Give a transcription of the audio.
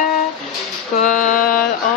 Good.